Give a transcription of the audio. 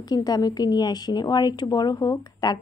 কিন্তু আমি ওকে নিয়ে আসিনি। ও আর একটু বড় হোক। তারপর।